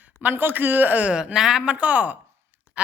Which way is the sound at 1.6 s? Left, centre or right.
Right.